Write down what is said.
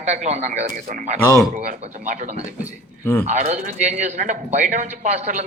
Contact లో ఉన్నాను కదా మీతో మాట్లాడుతున్నారు గారు కొంచెం మాట్లాడని చెప్పేసి. ఆ రోజు నుంచి ఏం చేస్తున్నా, బయట నుంచి పాస్టర్లను.